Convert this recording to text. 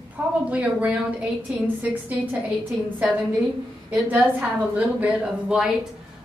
Probably around 1860 to 1870. It does have a little bit of light